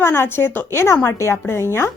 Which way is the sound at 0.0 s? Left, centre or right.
Left.